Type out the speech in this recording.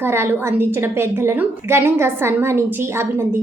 సహకారాలు అందించిన పెద్దలను ఘనంగా సన్మానించి అభినందించారు.